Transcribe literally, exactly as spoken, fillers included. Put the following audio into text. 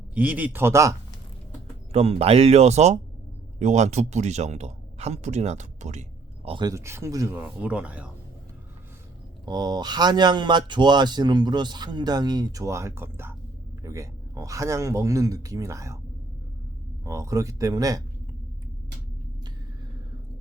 이 리터다. 그럼 말려서 요거 한 두 뿌리 정도, 한 뿌리나 두 뿌리. 어, 그래도 충분히 우러나요. 어, 한약 맛 좋아하시는 분은 상당히 좋아할 겁니다. 요게 어, 한약 먹는 느낌이 나요. 어, 그렇기 때문에.